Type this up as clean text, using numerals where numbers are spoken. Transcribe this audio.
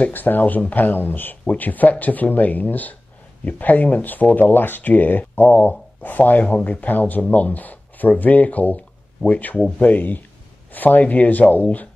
£6,000, which effectively means your payments for the last year are £500 a month for a vehicle which will be 5 years old.